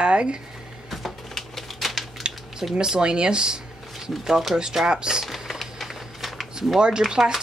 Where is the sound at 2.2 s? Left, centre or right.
Centre.